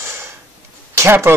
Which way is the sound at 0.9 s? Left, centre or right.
Right.